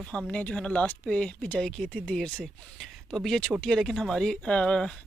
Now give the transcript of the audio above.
हमने जो है ना लास्ट पे बिजाई की थी देर से, तो अभी ये छोटी है, लेकिन हमारी।